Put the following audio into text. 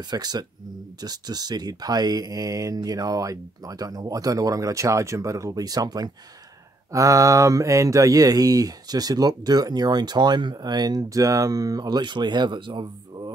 Fix it, and just said he'd pay, and you know, I don't know what I'm going to charge him, but it'll be something. Yeah, he just said, look, do it in your own time, and I literally have it. I've